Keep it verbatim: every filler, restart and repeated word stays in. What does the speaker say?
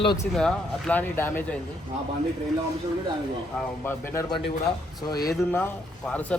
వచ్చిందా అట్లా అని డ్యామేజ్ అయింది. నా బండి ట్రైన్లో పంపించడం డ్యామేజ్ అయింది. ఆ, బ- బెన్నర్ బండి కూడా. సో ఏదున్నా పార్సల్.